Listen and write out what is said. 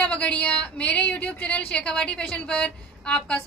बगड़िया, मेरे YouTube channel Shekhawati fashion पर आपका।